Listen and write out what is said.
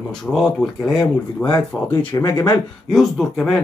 المنشورات والكلام والفيديوهات في قضية شيماء جمال، يصدر كمان.